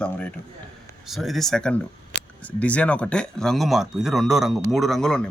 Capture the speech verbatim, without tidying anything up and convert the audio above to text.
Rate. So ఇది second design ఒకటే, రంగు మార్పు. ఇది రెండో రంగు. మూడు రంగులు ఉన్నాయి.